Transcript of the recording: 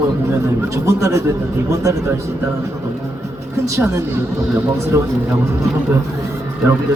공연을 저번 달에도 했는데 이번 달에도 할 수 있다는 건 너무 흔치 않은 일이고 너무 영광스러운 일이라고 생각하고요. 여러분들.